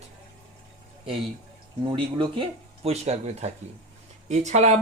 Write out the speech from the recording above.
এই নুড়িগুলোকে পরিষ্কার করে থাকি। এছাড়া।